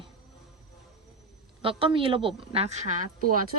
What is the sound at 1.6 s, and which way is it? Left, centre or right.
Speech, centre.